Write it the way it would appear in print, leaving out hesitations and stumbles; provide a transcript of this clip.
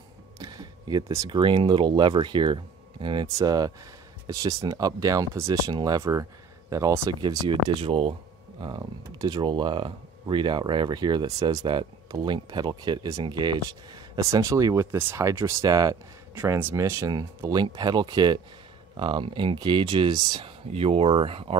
You get this green little lever here, and it's just an up-down position lever that also gives you a digital readout right over here that says that the link pedal kit is engaged. Essentially, with this hydrostat transmission, the link pedal kit engages your